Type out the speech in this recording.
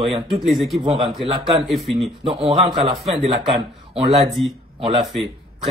Toutes les équipes vont rentrer. La CAN est finie. Donc on rentre à la fin de la CAN. On l'a dit, on l'a fait.